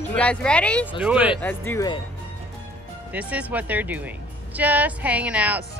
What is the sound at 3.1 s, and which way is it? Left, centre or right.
Speech, centre.